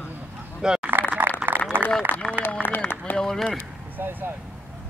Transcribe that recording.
No. Yo voy a volver, voy a volver. Sabe, sabe.